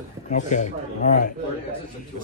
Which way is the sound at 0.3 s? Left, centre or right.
Left.